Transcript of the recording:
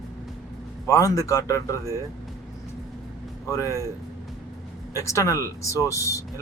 வாழ்ந்து காட்டுறன்றது ஒரு external source.